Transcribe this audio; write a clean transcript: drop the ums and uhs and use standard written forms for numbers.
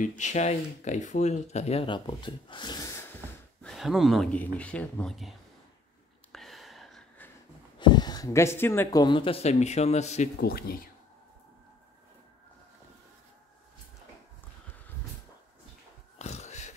Чай, кайфуют, а я работаю. Ну, многие, не все, многие. Гостиная комната, совмещенная с кухней.